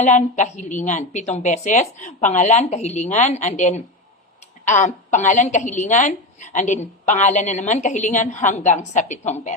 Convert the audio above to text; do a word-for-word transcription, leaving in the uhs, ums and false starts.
Kahilingan. Pitong beses, pangalan, kahilingan, and then um, pangalan, kahilingan, and then pangalan na naman, kahilingan, hanggang sa pitong beses.